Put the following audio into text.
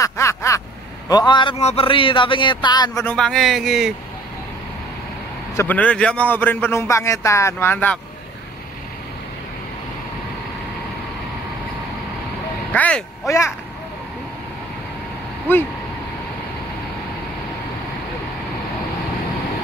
Oh, arep ngoperi tapi ngetan penumpangnya iki. Sebenarnya dia mau ngoperin penumpang ngetan, mantap. Kae, oh ya. Wih.